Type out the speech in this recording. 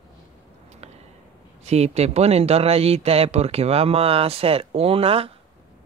Si te ponen dos rayitas es porque vamos a hacer una.